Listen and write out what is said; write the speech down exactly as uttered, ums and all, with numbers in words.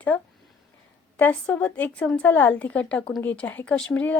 त्याचसोबत एक चमचा लाल तिखट टाकून घ्यायचे आहे. काश्मीरी.